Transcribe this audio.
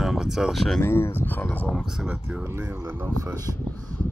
בצד השני, זה בכלל אזור מקסים לטיולים, לנופש.